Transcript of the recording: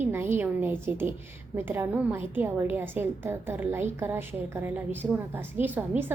नाही येऊन द्यायचे ते. मित्रांनो, माहिती आवडली असेल तर लाईक करा, शेअर करायला विसरू नका. श्री स्वामी.